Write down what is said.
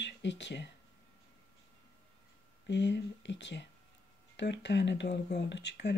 2 1 2 4 tane dolgu oldu. Çıkaralım.